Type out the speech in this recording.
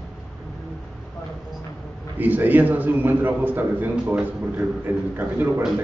Isaías hace un buen trabajo estableciendo todo eso, porque el capítulo 40.